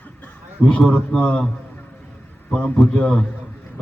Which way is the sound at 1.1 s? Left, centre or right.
Centre.